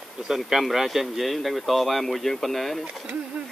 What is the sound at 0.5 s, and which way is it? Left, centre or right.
Speech, centre.